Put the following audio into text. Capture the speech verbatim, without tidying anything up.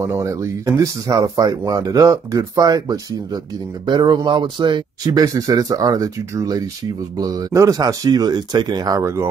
On at least. And this is how the fight wounded up. Good fight, but she ended up getting the better of him, I would say. She basically said it's an honor that you drew Lady Shiva's blood. Notice how Shiva is taking Hirago.